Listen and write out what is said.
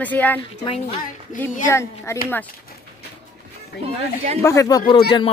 Masian, Marnie, Libjan, Arimas. Bakit ba puro dyan?